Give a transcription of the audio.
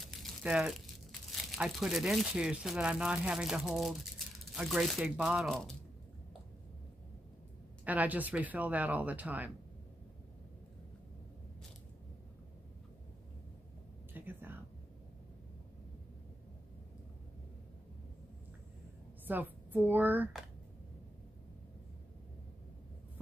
that I put it into so that I'm not having to hold a great big bottle. And I just refill that all the time. Check this out. So four